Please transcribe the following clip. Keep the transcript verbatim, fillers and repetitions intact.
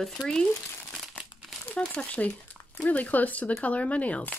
Three. That's actually really close to the color of my nails.